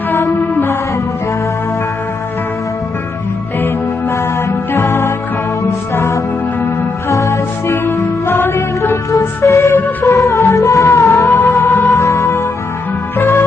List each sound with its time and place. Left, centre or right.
0.2 s music: left
4.1 s music: left
8.3 s music: left
11.6 s music: left
11.9 s music: left